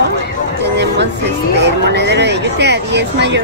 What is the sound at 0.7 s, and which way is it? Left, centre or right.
Speech, right.